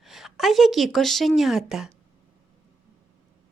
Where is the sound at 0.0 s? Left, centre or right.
Centre.